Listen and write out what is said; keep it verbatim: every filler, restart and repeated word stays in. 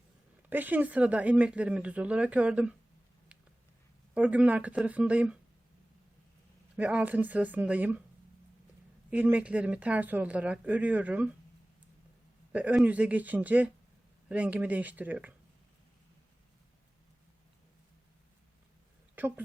Beşinci sırada ilmeklerimi düz olarak ördüm. Örgümün arka tarafındayım ve altıncı sırasındayım. İlmeklerimi ters olarak örüyorum ve ön yüze geçince rengimi değiştiriyorum. Çok